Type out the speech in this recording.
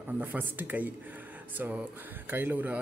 அந்த ஃபஸ்ட்டு கை. ஸோ கையில் ஒரு